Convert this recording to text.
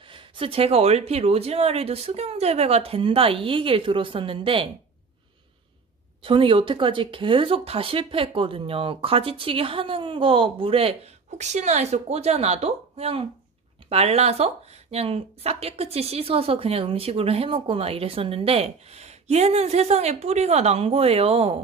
그래서 제가 얼핏 로즈마리도 수경재배가 된다 이 얘기를 들었었는데 저는 여태까지 계속 다 실패했거든요. 가지치기 하는 거 물에 혹시나 해서 꽂아놔도 그냥 말라서 그냥 싹 깨끗이 씻어서 그냥 음식으로 해먹고 막 이랬었는데 얘는 세상에 뿌리가 난 거예요.